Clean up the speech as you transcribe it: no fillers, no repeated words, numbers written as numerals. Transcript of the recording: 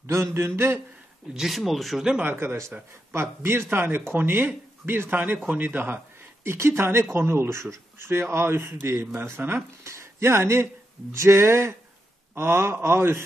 Döndüğünde cisim oluşur değil mi arkadaşlar? Bak bir tane koni, bir tane koni daha. İki tane koni oluşur. Şuraya A üssü diyeyim ben sana. Yani C, A, A üssü.